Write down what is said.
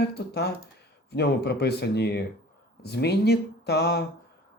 Та в ньому прописані змінні та.